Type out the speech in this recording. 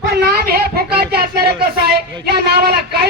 पण नाम हे फुकाचे असणारे कसं आहे, या नावाला काय?